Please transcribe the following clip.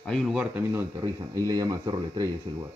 Hay un lugar también donde aterrizan, ahí le llaman Cerro La Estrella ese lugar.